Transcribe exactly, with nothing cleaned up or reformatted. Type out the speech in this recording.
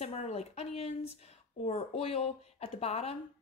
Simmer like onions or oil at the bottom.